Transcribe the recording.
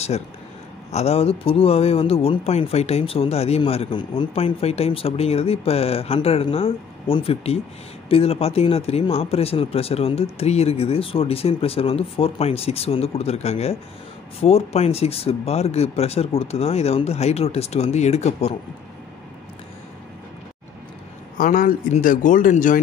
அதாவது பொதுவாகவே வந்து 1.5 டைம்ஸ் வந்து அதிகமாக இருக்கும். 1.5 டைம்ஸ் அப்படிங்கிறது இப்போ 100னா 150. இப்போ இதில் பார்த்தீங்கன்னா தெரியும், ஆப்ரேஷனல் ப்ரெஷர் வந்து 3 இருக்குது. So design pressure வந்து 4.6 வந்து கொடுத்துருக்காங்க. 4.6 பார்க்கு ப்ரெஷர் கொடுத்து தான் இதை வந்து ஹைட்ரோ டெஸ்ட் வந்து எடுக்க போகிறோம். ஆனால் இந்த கோல்டன் ஜாயிண்ட்.